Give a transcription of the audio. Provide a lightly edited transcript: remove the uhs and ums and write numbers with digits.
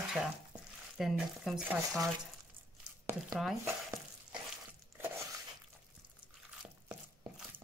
Then it becomes quite hard to fry.